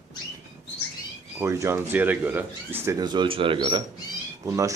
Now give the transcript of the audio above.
Koyacağınız yere göre, istediğiniz ölçülere göre. Bundan.